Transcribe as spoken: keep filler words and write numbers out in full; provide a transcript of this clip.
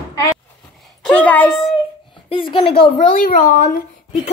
Okay, guys, this is gonna go really wrong because.